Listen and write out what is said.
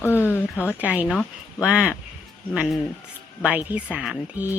ท้อใจเนาะว่า มันใบที่3ที่